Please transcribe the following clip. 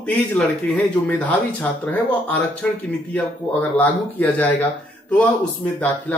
तेज लड़के हैं, जो मेधावी छात्र हैं, वह आरक्षण की नीति को अगर लागू किया जाएगा तो वह उसमें दाखिला।